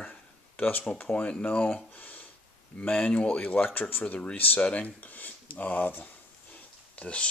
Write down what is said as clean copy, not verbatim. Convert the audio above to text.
Decimal point, no. Manual electric for the resetting. This